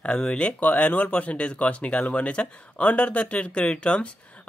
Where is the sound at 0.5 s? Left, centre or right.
Left.